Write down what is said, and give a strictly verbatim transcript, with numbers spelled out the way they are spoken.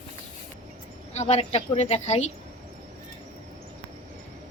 আবার একটা করে দেখাই।